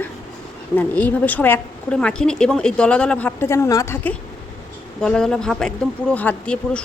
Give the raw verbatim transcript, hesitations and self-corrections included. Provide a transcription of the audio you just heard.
না, এইভাবে সব এক করে মাখিয়ে নিই এবং এই দলা দলা ভাবটা যেন না থাকে, দলা দলা ভাব একদম পুরো হাত দিয়ে পুরো।